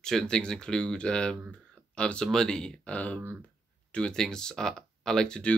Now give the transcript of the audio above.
Certain things include having some money, doing things I like to do.